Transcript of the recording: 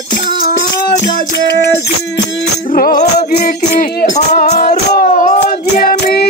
రోగికి ఆరోగ్యమి.